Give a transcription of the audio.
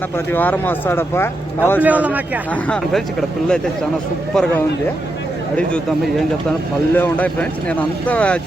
ప్రతి వారం వస్తాడప్ప. ఫ్రెండ్స్, ఇక్కడ పిల్ల అయితే చాలా సూపర్ గా ఉంది. అడిగి చూద్దాం ఏం చెప్తాను. భలే ఉన్నాయి ఫ్రెండ్స్. నేను అంతా.